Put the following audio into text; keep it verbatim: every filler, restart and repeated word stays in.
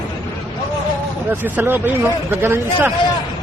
Rescue sa loob, ayun, oh. Daga ng isa.